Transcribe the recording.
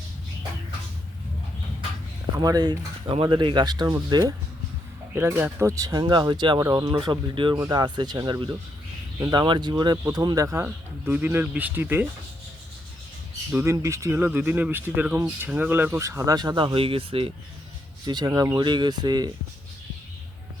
আমাদের এই গাছটার মধ্যে এর আগে এত ছ্যাঙ্গা হয়েছে, আমার অন্য সব ভিডিওর মধ্যে আসছে ছ্যাঙ্গার ভিডিও, কিন্তু আমার জীবনে প্রথম দেখা দুই দিনের বৃষ্টিতে, দুদিন বৃষ্টি হলো, দুদিনের বৃষ্টিতে এরকম ছ্যাঙ্গাগুলো এরকম সাদা সাদা হয়ে গেছে, কিছু ছ্যাঙ্গা মরে গেছে।